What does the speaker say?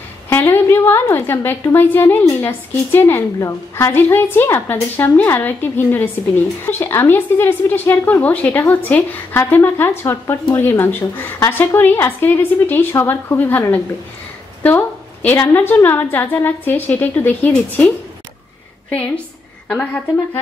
Hello everyone, welcome back to my channel Nila's kitchen and blog. হাজির হয়েছি আপনাদের সামনে আরও একটি ভিন্ন রেসিপি নিয়ে। আমি আজকে যে রেসিপিটা শেয়ার করব সেটা হচ্ছে হাতে মাখা ঝটপট মুরগির মাংস। আশা করি আজকের এই রেসিপিটি সবার খুবই ভালো লাগবে। তো এই রান্নার জন্য আমার যা যা লাগছে সেটা একটু দেখিয়ে দিচ্ছি। ফ্রেন্ডস, আমার হাতে মাখা